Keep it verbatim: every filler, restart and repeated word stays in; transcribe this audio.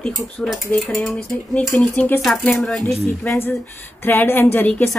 ही खूबसूरत देख रहे होंगे, इसमें इतनी फिनिशिंग के साथ में embroidery, sequence, thread and जरी के साथ।